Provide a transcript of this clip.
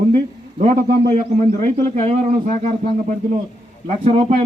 ఉంది. 191 మంది రైతులకు ఐవరణ సహకార సంఘ పరిధిలో 1,00,000 రూపాయలు.